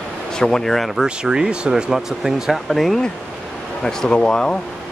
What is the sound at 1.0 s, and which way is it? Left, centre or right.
Speech, centre.